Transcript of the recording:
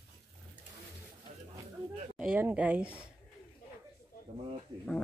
Ayan guys. Ang